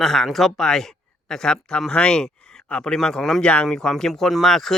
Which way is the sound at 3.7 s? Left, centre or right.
Centre.